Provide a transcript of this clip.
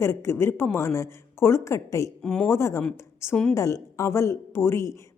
விருப்பமான கொழுக்கட்டை, மோதகம், சுண்டல், அவல், பொரி.